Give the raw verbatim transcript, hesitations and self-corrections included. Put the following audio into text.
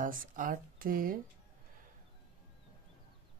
Class আটতে।